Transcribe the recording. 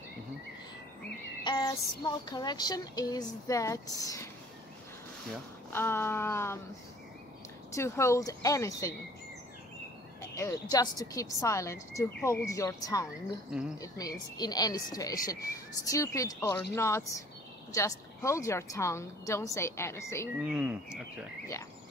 A small correction is that to hold anything, just to keep silent, to hold your tongue, it means in any situation, stupid or not, just hold your tongue, don't say anything. Okay. Yeah.